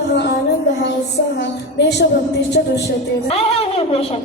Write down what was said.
आनन्दः, उत्साहः, देशभक्तिश्च दृश्यते। I have a question.